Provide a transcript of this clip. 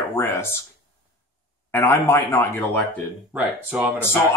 At risk, and I might not get elected. Right. So I'm going to. So